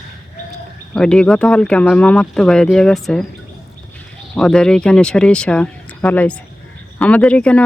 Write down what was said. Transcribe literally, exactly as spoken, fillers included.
ওইটি গতকালকে আমার মামার তো ভাইয়া দিয়ে গেছে, ওদের এইখানে সরিষা ফেলাইছে। আমাদের এখানে।